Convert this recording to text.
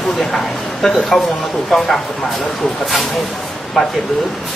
ผู้เสียหาย ถ้าเกิดเข้าเมืองมาถูกต้องตามกฎหมายแล้วถูกกระทำให้บาดเจ็บหรือ